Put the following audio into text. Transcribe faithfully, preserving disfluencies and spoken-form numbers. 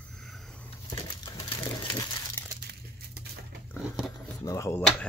Not a whole lot.